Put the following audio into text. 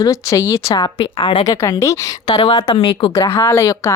చెయ్యి చాపి అడగకండి. తర్వాత మీకు గ్రహాల యొక్క